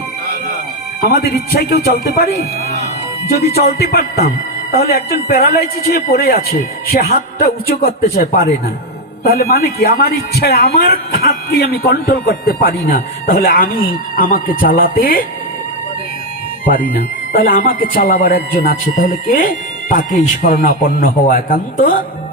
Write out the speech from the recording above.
আমাদের ইচ্ছায় কেউ চলতে পারে? যদি চলতে পারতাম তাহলে একজন প্যারালাইসিস হয়ে পড়ে আছে, সে হাতটা উঁচু করতে চায়, পারে না। তাহলে মানে কি? আমার ইচ্ছায় আমার হাতকে আমি কন্ট্রোল করতে পারি না, তাহলে আমি আমাকে চালাতে পারি না। তাহলে আমাকে চালাবার একজন আছে, তাহলে কে? তাকেই শরণাপন্ন হওয়া একান্ত।